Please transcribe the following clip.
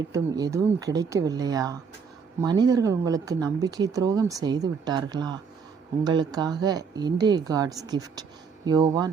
கேட்டும் எதுவும் கிடைக்கவில்லையா? மனிதர்கள் உங்களுக்கு நம்பிக்கை துரோகம் செய்து விட்டார்களா? உங்களுக்காக இன்றைய காட்ஸ் கிஃப்ட் யோவான்.